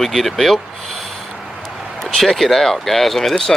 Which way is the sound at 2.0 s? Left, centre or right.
Centre.